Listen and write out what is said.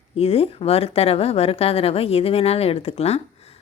இது வறுத்த ரவை, வறுக்காத ரவை எது வேணாலும் எடுத்துக்கலாம்.